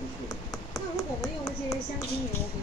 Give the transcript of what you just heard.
那如果我们用那些香精油。